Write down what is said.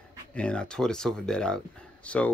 And I tore the sofa bed out. So